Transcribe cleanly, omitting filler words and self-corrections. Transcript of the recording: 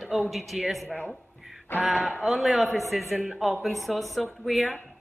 ODT as well. OnlyOffice is an open source software.